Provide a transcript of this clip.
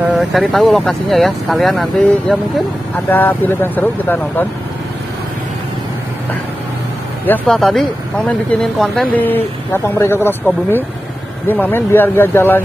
Cari tahu lokasinya ya, sekalian nanti ya mungkin ada film yang seru kita nonton. Ya setelah tadi Mamen bikinin konten di Lapang Merdeka Kota Sukabumi. Ini Mamen biar gak jalan.